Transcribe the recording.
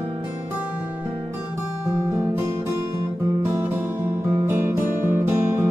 (no speech)